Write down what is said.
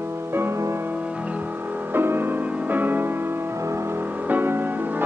(no speech)